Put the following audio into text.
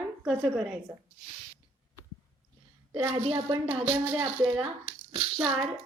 कसं करायचं. तर आधी आपण धाग्यामध्ये आपल्याला 4